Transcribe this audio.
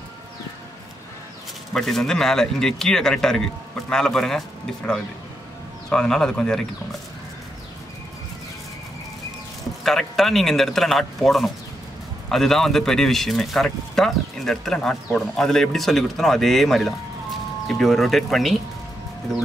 But இது வந்து மேலே இங்கே கீழே கரெக்டாக இருக்குது, பட் மேலே பாருங்கள் டிஃப்ரெண்ட் ஆகுது. ஸோ அதனால் அதை கொஞ்சம் இறக்கிக்கோங்க. கரெக்டாக நீங்கள் இந்த இடத்துல நாட் போடணும், அதுதான் வந்து பெரிய விஷயமே. கரெக்டாக இந்த இடத்துல நாட் போடணும். அதில் எப்படி சொல்லி கொடுத்தனோ அதே மாதிரி தான் இப்படி ஒரு ரொட்டேட் பண்ணி இது.